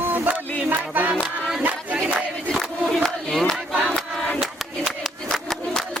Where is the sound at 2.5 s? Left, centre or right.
Centre.